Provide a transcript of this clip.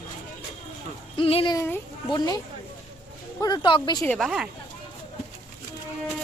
নে নে নে নে, বোন নে, একটু টক বেশি দেবা। হ্যাঁ।